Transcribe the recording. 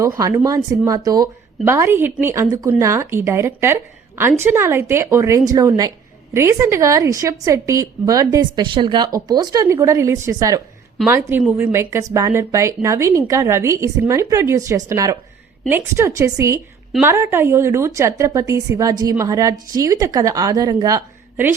హనుమాన్ సినిమాతో భారీ హిట్ ని అందుకున్న ఈ డైరెక్టర్ అంచనాలైతే ఓ రేంజ్ లో ఉన్నాయి. రీసెంట్ గా రిషబ్ శెట్టి బర్త్డే స్పెషల్ గా ఓ పోస్టర్ ని కూడా రిలీజ్ చేశారు. మైత్రి movie makers banner పై నవీన్ ఇంకా రవి ఈ సినిమాని ప్రొడ్యూస్ చేస్తున్నారు. నెక్స్ట్ వచ్చేసి మరాఠా యోధుడు ఛత్రపతి శివాజీ మహారాజ్ జీవిత కథ ఆధారంగా.